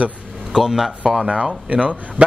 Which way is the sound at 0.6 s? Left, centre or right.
Centre.